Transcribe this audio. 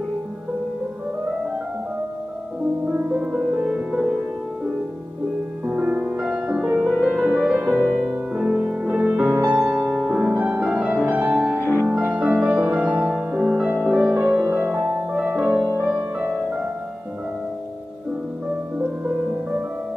(no speech)